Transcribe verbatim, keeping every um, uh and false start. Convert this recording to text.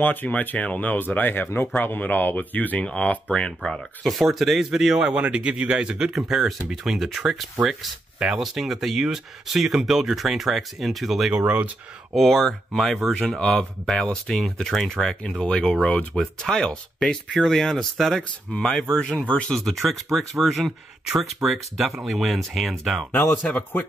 Watching my channel knows that I have no problem at all with using off-brand products. So for today's video, I wanted to give you guys a good comparison between the Trix Bricks ballasting that they use so you can build your train tracks into the Lego roads, or my version of ballasting the train track into the Lego roads with tiles. Based purely on aesthetics, my version versus the Trix Bricks version, Trix Bricks definitely wins hands down. Now let's have a quick